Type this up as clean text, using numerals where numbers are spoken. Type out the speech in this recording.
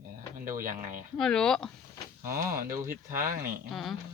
เดี๋ยวนะมันดูยังไงอะ ไม่รู้ อ๋อ ดูผิดทางนี่ อืม